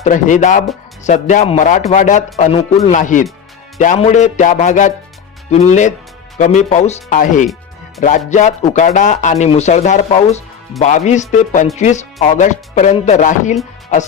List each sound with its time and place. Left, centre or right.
0.0 s speech: left
6.4 s speech: left